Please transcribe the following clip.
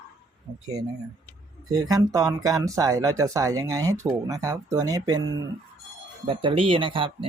โอเคนะครับ คือขั้นตอนการใส่เราจะใส่ยังไงให้ถูกนะครับ ตัวนี้เป็น แบตเตอรี่นะครับ